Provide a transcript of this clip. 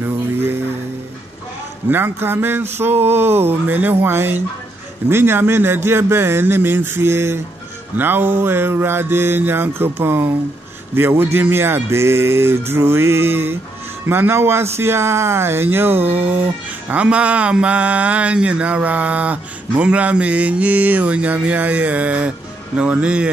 No ye. Na nka me nso me ne hwan? Me Nyame na ɛdeɛ bɛn ne me mfie? Na wo Awurade Nyankopɔn, deɛ wode me abɛduru yi, ma na wase a ɛnyɛ o, ama nyinara, mommra menyi Onyame ayɛ, na ɔne yɛ.